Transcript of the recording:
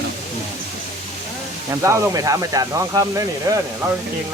เราต้องไปถามอาจารย์ทองคำเด้อนี่เด้อเนี่ยเราเก่ง